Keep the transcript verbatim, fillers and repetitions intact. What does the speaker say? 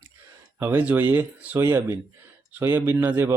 હવે જોઈએ સોયાબીન. સોયાબીનના જે ભાવ.